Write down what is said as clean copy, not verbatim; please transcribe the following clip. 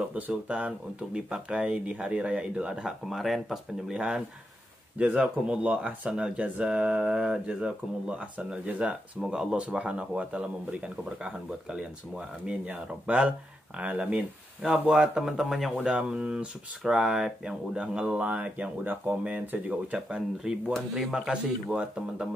Dr. Sultan untuk dipakai di hari raya Idul Adha kemarin pas penyembelihan. Jazakumullah ahsanal jaza, jazakumullah ahsanal jaza. Semoga Allah Subhanahu wa taala memberikan keberkahan buat kalian semua. Amin ya rabbal alamin. Nah, buat teman-teman yang udah subscribe, yang udah nge-like, yang udah komen, saya juga ucapkan ribuan terima kasih buat teman-teman.